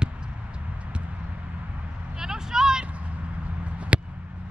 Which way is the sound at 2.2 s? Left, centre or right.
Centre.